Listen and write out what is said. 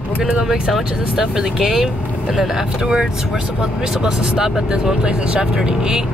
We're gonna go make sandwiches and stuff for the game, and then afterwards we're supposed to stop at this one place in Shafter to eat.